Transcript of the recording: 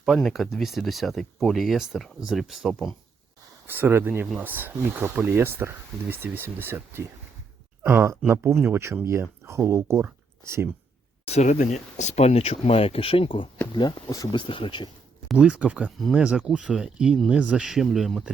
Спальника 210 поліестер з ріпстопом. Всередині в нас мікрополіестер 280T. А наповнювачем є Hollow Core 7. Всередині спальничок має кишеньку для особистих речей. Блискавка не закусує і не защемлює матеріал.